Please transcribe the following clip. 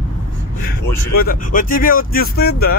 Очередь. Вот тебе вот не стыдно, а?